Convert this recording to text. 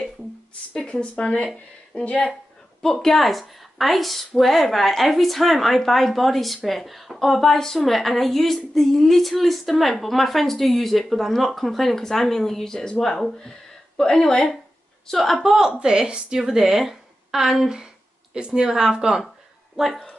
Spick and span it, and yeah. But guys, I swear, right, every time I buy body spray or I buy something and I use the littlest amount, but my friends do use it, but I'm not complaining because I mainly use it as well. But anyway, so I bought this the other day and it's nearly half gone. Like,